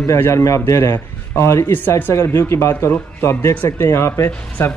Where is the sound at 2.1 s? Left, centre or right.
Left.